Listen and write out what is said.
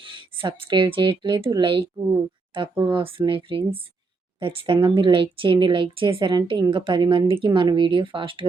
Subscribe చేయట్లేదు, like తక్కువగా వస్తున్నాయి ఫ్రెండ్స్. ఖచ్చితంగా మీరు లైక్ చేయండి. లైక్ చేశారంటే ఇంకా 10 మందికి మన వీడియో ఫాస్ట్గా.